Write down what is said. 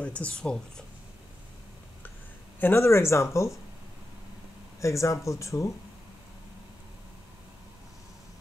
It is solved. Another example, example 2.